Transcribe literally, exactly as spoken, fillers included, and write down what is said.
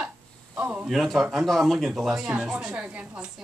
Oh. You're not talking. I'm not, I'm looking at the last two Oh yeah, oh measures. sure, again pause.